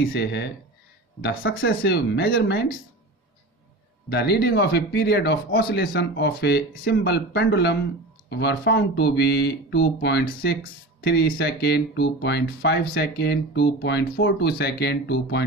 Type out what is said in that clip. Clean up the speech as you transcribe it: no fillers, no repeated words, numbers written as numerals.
से है। The successive measurements, the reading of a period of oscillation of a simple pendulum were found to be 2.63 second, 2.5 second, 2.42 second, 2.